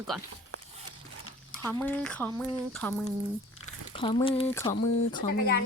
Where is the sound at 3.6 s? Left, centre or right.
Centre.